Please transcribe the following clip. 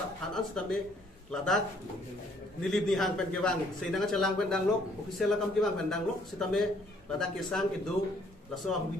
Aphan an sitame ladak Nilip Nihang pen kevang, seinang chelang pen danglok, official akam kevang pen danglok, sitame ladak kesang kedo, laso.